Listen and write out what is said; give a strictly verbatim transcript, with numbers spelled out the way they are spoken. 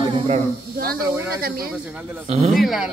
Te compraron. Yo ando una también. Sí, la,